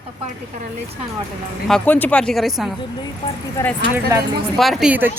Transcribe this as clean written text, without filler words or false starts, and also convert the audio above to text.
Party करायला लय छान वाटायला लागलं. हा, कोणची पार्टी करायची सांगा. पार्टी करायची वेळ लागली. पार्टी इथं.